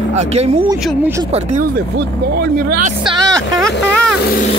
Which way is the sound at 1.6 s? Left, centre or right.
Right.